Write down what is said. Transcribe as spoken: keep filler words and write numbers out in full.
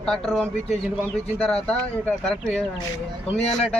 Tractor పంపించేసిండు. పంపించిన తర్వాత ఇక కరెక్ట్ తొమ్మిది గంటల.